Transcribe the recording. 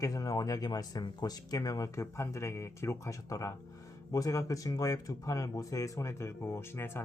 께서는 언약의 말씀 곧 십계명을 그 판들에게 기록하셨더라. 모세가 그 증거의 두 판을 모세의 손에 들고 시내산.